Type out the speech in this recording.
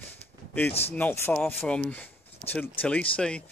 It's not far from Tbilisi.